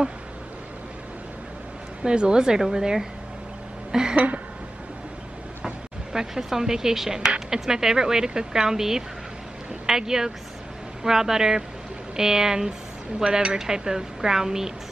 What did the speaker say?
There's a lizard over there. Breakfast on vacation. It's my favorite way to cook ground beef. Egg yolks, raw butter, and whatever type of ground meat.